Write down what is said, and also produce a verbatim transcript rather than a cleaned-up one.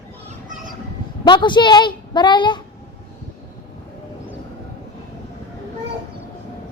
ಬಾ ಖುಷಿ, ಏಯ್ ಬರ ಇಲ್ಲಿ.